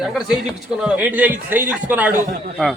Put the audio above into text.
ఏంటి చేయి చిక్కుకున్నాడు.